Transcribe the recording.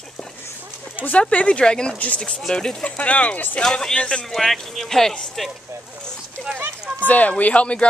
Was that baby dragon that just exploded? No, that was Ethan whacking him with a stick. Zaya, will you help me grab?